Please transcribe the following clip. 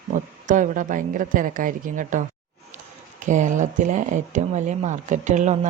മൊത്തം ഇവിടെ ഭയങ്കര തിരക്കായിരിക്കും കേട്ടോ. കേരളത്തിലെ ഏറ്റവും വലിയ മാർക്കറ്റുകളിലൊന്നാണ്.